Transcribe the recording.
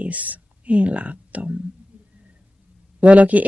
Én láttam. Valaki.